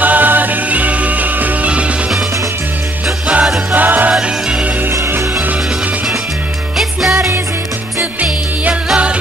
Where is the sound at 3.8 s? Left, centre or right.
Right.